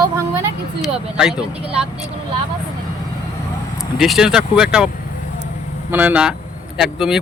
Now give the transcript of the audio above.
ভাঙবে না, কিছুই হবে না। তাই তো। এখান থেকে লাভ দিয়ে কোনো লাভ আছে নাকি? ডিস্টেন্সটা খুব একটা মানে না, একদমই।